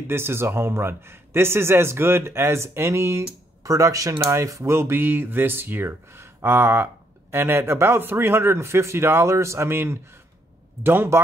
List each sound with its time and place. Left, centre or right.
0.1 s a man's voice: right